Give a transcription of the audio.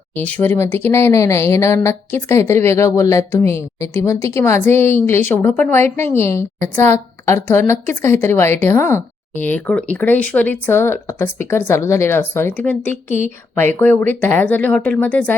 ईश्वरी म्हणते की नाही नाही नाही, हे ना नक्कीच काहीतरी वेगळं बोललात तुम्ही. आणि ती म्हणते की माझे इंग्लिश एवढं पण वाईट नाहीये, याचा अर्थ नक्कीच काहीतरी वाईट आहे. हां, इकडे ईश्वरीचं आता स्पीकर चालू झालेला असतो आणि ती म्हणते की बायको एवढी तयार झाली हॉटेलमध्ये जाय.